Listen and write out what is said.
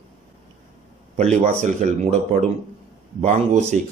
பள்ளிவாசல்கள் மூடப்படும், பாங்கோசை.